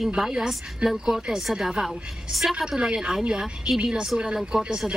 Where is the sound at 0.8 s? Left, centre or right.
Right.